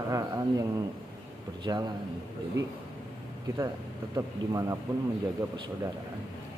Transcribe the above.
Yang berjalan. Jadi kita tetap dimanapun menjaga persaudaraan.